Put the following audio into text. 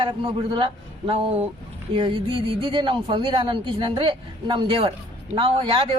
ಯಾರಕ್ಕೂ ಬಿಡುದಿಲ್ಲ. ನಾವು ಇದ್ದಿದ್ದೇ ನಮ್ಮ ಸಂವಿಧಾನ ಅನ್ಕಿಸಿನಂದ್ರೆ ನಮ್ಮ ದೇವರು. ನಾವು ಯಾವ ದೇವ್ರ.